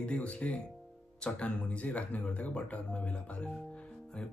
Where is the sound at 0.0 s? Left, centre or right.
Left.